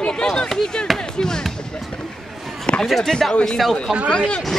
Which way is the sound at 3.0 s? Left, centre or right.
Centre.